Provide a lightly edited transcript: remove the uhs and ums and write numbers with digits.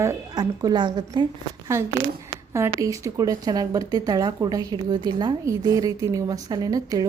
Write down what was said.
ಅನುಕೂಲ ಆಗುತ್ತೆ. ಹಾಗೆ ಟೇಸ್ಟ್ ಕೂಡ ಚೆನ್ನಾಗಿ ಬರುತ್ತೆ, ತಳ ಕೂಡ ಹಿಡಿಯೋದಿಲ್ಲ. ಇದೇ ರೀತಿ ನೀವು ಮಸಾಲೆನ ತೆಳು.